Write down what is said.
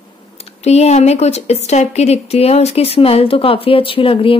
तो ये हमें कुछ इस टाइप की दिखती है और उसकी स्मेल तो काफ़ी अच्छी लग रही है।